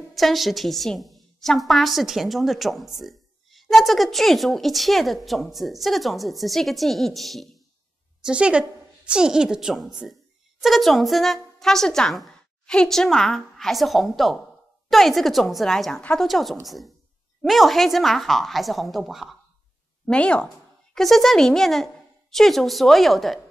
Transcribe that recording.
真实体性，像八识田中的种子。那这个具足一切的种子，这个种子只是一个记忆体，只是一个记忆的种子。这个种子呢，它是长黑芝麻还是红豆？对这个种子来讲，它都叫种子，没有黑芝麻好还是红豆不好，没有。可是这里面呢，具足所有的。